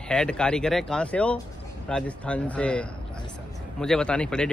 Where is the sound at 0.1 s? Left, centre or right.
Centre.